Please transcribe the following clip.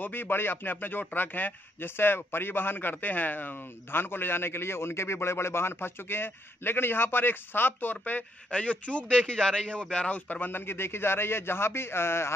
वो भी बड़ी अपने अपने जो ट्रक हैं जिससे परिवहन करते हैं धान को ले जाने के लिए, उनके भी बड़े बड़े वाहन फंस चुके हैं। लेकिन यहाँ पर एक साफ तौर पे जो चूक देखी जा रही है वो वेयर हाउस प्रबंधन की देखी जा रही है। जहाँ भी।